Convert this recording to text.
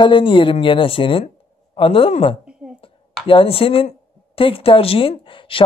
Kaleni yerim gene senin. Anladın mı? Yani senin tek tercihin.